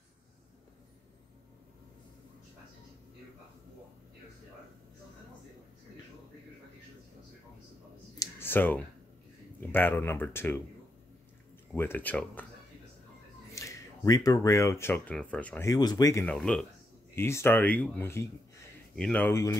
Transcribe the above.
So, battle number 2 with a choke. Reaper Rail choked in the first round. He was wigging though. Look, he started when he, you know, when